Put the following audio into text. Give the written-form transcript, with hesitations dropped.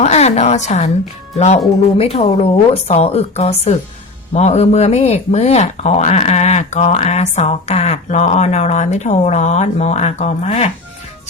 อ่านอฉัน รออูรูไม่โทรู้สออึกกอศึก มอเออเมือไม่เอกเมื่อออาอากออาสอกาดรออนอรอยไม่โทร้อน มออากอมาก